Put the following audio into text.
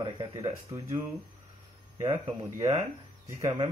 Mereka tidak setuju. Ya, kemudian jika memang